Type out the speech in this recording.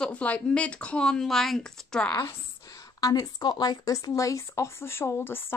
Sort of like mid-con length dress, and it's got like this lace off the shoulder style.